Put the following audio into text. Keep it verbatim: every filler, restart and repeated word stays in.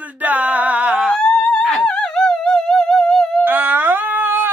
Da.